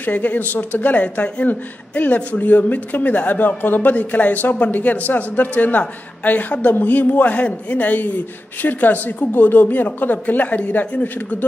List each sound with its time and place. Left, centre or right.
0.0 s speech: left